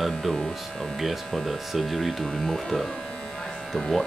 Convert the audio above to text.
Dose of gas for the surgery to remove the wart.